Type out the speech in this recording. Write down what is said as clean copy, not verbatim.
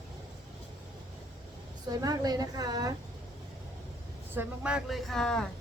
สวยมากเลยนะคะ สวยมากๆเลยค่ะ